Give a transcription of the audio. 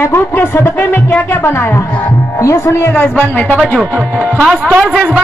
महबूब के सदक़े में क्या क्या बनाया, ये सुनिएगा इस बंद में, तवज्जो खास तौर से इस।